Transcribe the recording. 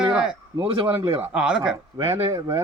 100% ക്ലിയറാ. അതൊക്കെ. വേല.